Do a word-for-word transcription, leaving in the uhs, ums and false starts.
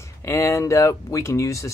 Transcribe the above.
And uh, we can use the